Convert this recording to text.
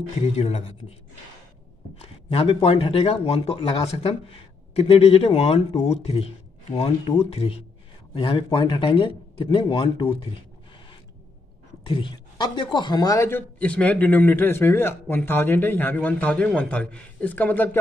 30 लगा देंगे। यहाँ पे पॉइंट हटेगा, 1 तो लगा सकते हैं हम। कितने डिजिट है, 1 2 3, 1 2 3। और यहाँ पे पॉइंट हटाएंगे कितने, 1 2 3 3। अब देखो हमारा जो इसमें है डिनोमिनेटर, इसमें भी 1000 है, यहाँ भी 1000 1000। इसका मतलब क्या?